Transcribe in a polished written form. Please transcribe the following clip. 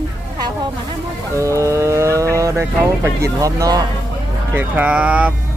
พาพ่อมาห้าหมอ เออ ได้เขาไปกินพร้อมเนาะโอเคครับ